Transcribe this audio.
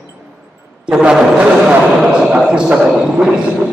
Και το αποτέλεσμα αυτής της αποτυχίας.